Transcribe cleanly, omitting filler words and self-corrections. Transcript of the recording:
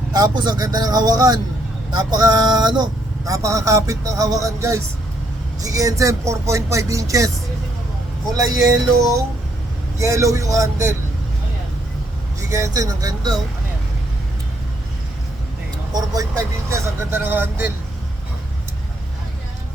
Tapos ang ganda ng hawakan. Napakakapit ng hawakan, guys. G. Kensen 4.5 inches. Kulay yellow. Yellow yung handle. G. Kensen, ang ganda oh. 4.5 inches, ang ganda ng handle.